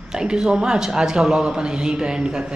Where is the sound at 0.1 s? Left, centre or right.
Centre.